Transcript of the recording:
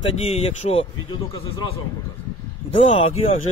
Тоді, якщо. Відеодокази зразу вам показую. Да, а як же?